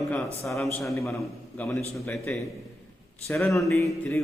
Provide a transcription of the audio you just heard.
సారాంశాన్ని మనం గమనించినట్లయితే, చెర నుండి తిరిగి